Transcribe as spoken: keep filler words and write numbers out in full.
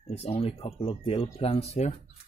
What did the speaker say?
There's only a couple of dill plants here.